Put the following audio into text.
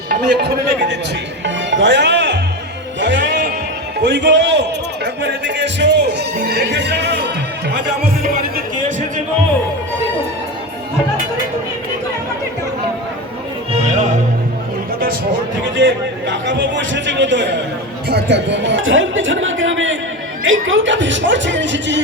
আমি এক্ষুনি ডেকে দিচ্ছি। দয়া, দয়া, কই গো, একবার এদিকে এসো, দেখে যাও আজ আমাদের বাড়িতে কে এসেছে গো। হঠাৎ করে তুমি এমনি করে আমাকে ডাকো? দয়া, কলকাতা শহর থেকে যে কাকা বাবু এসেছে গো দয়া। থাক থাক বাবা। ঝলমে ঝর্মা গ্রামে এই কলকাতা শহর থেকে এসেছি।